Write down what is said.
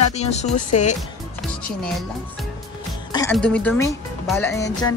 Natin yung susi. Chinelas. Ay, ang dumi-dumi. Bahala na yan dyan.